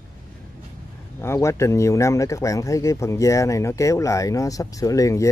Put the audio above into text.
Đó, quá trình nhiều năm đó các bạn thấy cái phần da này nó kéo lại, nó sắp sửa liền da.